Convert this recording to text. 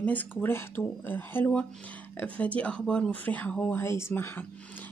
مسك وريحته حلوة، فدي اخبار مفرحة هو هيسمعها.